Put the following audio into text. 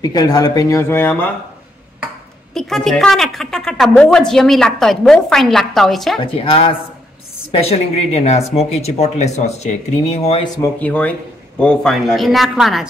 પિકલ્ડ હાલાપેન્યોઝ હોય આમાં. તીખા તીખા અને ખાટા ખાટા, બહુ જ યમી લાગતા હોય છે, બહુ ફાઇન લાગતા હોય છે. પછી આ સ્પેશિયલ ઇન્ગ્રીડિયન્ટ, આ સ્મોકી ચિપોટલે સોસ છે. ક્રીમી હોય, સ્મોકી હોય, બહુ ફાઇન લાગે. એ નાખવાના.